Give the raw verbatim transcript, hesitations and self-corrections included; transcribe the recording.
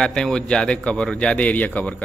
आते हैं वो ज़्यादा कवर, ज़्यादा एरिया कवर।